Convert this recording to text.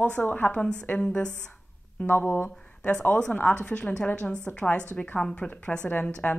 Also happens in this novel. There's also an artificial intelligence that tries to become president, and